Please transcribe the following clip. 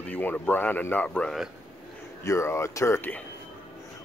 You want to brine or not brine your turkey.